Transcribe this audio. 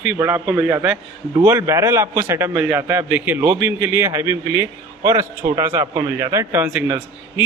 बड़ा आपको मिल जाता है, डुअल बैरल आपको सेटअप मिल जाता है। अब देखिए लो बीम के लिए, हाई बीम के लिए, और छोटा सा आपको मिल जाता है टर्न सिग्नल्स।